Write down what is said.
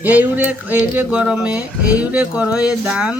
এইউরে গরমে, এইউরে করয়ে দান।